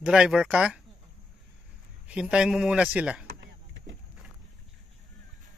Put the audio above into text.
Driver ka? Hintayin mo muna sila.